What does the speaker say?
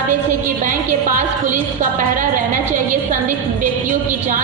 थे कि बैंक के पास पुलिस का पहरा रहना चाहिए, संदिग्ध व्यक्तियों की जांच।